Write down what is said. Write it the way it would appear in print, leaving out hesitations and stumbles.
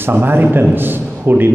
Samaritans who did